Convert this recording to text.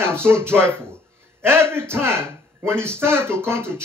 I'm so joyful. Every time when it's time to come to